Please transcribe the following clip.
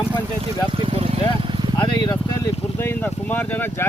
ಗ್ರಾಮ ಪಂಚಾಯತಿ ವ್ಯಾಪ್ತಿಗೆ ಬರುತ್ತೆ. ಆದರೆ ಈ ರಸ್ತೆಯಲ್ಲಿ ಬುರ್ದೆಯಿಂದ ಸುಮಾರು ಜನ.